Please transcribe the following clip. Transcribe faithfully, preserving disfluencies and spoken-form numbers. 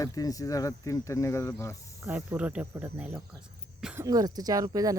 तीनशे झाडात तीन टन निघालं भास. काय पुरवठ्या पडत नाही लोकांचा. घरचं चार रुपये झालं.